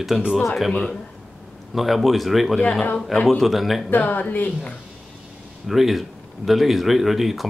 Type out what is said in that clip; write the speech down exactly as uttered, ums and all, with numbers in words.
It's You turn towards the camera. not red. No, elbow is red. What do you mean? Not Yeah, el- I mean elbow to the neck there. the leg. Red is the leg is red already.